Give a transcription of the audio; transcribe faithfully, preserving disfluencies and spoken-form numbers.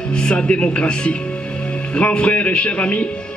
Sa démocratie. Grand frère et cher ami,